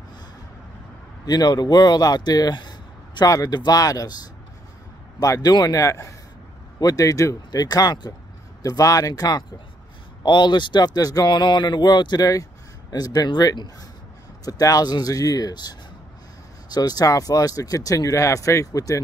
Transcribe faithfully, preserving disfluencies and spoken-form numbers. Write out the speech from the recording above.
You know, the world out there try to divide us. By doing that, what they do, they conquer, divide and conquer. All this stuff that's going on in the world today has been written for thousands of years. So it's time for us to continue to have faith within.